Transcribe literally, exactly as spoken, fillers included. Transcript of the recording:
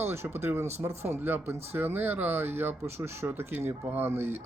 Що потрібен смартфон для пенсіонера. Я пишу, що такий непоганий.